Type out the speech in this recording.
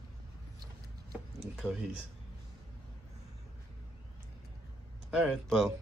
Cohese. All right, well,